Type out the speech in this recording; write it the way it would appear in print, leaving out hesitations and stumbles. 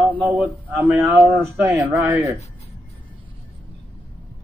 Don't know what, I mean, I don't understand right here.